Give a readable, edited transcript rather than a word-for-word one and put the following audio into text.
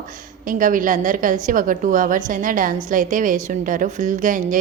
ఇంకా వీళ్ళందరూ కలిసి ఒక 2 అవర్స్ అయినా డ్యాన్స్లు అయితే వేసుంటారు. ఫుల్గా ఎంజాయ్.